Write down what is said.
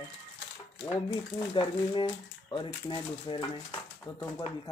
वो भी इतनी गर्मी में और इतने दोपहर में। तो तुमको दिखा।